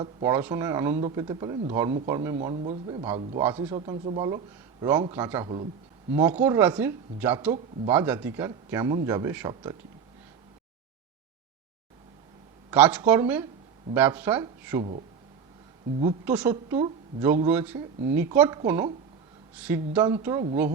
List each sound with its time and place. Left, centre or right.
0.0 s a man's voice: centre
12.7 s a man's voice: centre
16.2 s a man's voice: centre